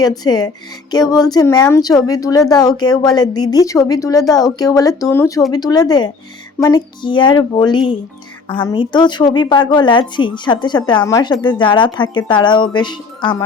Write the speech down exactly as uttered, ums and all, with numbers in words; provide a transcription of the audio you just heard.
দিয়েছে। কেউ বলছে ম্যাম ছবি তুলে দাও, কেউ বলে দিদি ছবি তুলে দাও, কেউ বলে তনু ছবি তুলে দে। মানে কি আর বলি, আমি তো ছবি পাগল আছি, সাথে সাথে আমার সাথে যারা থাকে তারাও বেশ আমার।